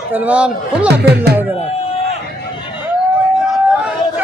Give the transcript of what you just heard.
پہلوان کھلا پڑ لاؤ ذرا۔